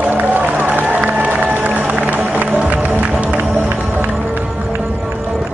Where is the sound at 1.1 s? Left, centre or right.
Right.